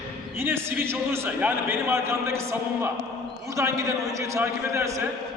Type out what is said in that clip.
Yine switch olursa, yani benim arkamdaki savunma buradan giden oyuncuyu takip ederse.